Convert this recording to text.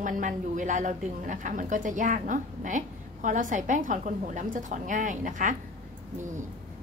มันๆอยู่เวลาเราดึงนะคะ มันก็จะยากเนาะเห็นไหมพอเราใส่แป้งถอนขนหูแล้วมันจะถอนง่ายนะคะ นี่